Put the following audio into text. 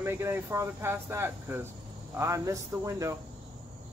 Make it any farther past that because I missed the window.